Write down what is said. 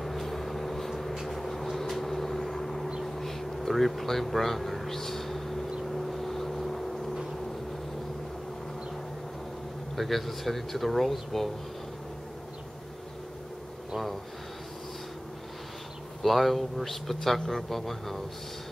Three plane Branners. I guess it's heading to the Rose Bowl. Wow. Flyover spectacular by my house.